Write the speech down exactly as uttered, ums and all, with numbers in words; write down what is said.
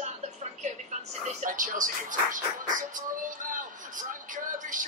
That Fran Kirby fancied this. And Chelsea can finish it once and for all now. Fran Kirby.